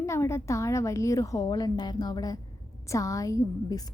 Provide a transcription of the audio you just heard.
പിന്നെ അവിടെ താഴെ വലിയൊരു ഹോളുണ്ടായിരുന്നു. അവിടെ ചായയും.